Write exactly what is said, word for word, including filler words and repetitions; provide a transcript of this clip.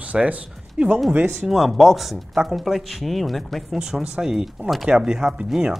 Sucesso. E vamos ver se no unboxing tá completinho, né? Como é que funciona isso aí. Vamos aqui abrir rapidinho, ó.